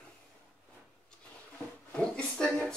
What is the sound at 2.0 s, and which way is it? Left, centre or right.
Speech, centre.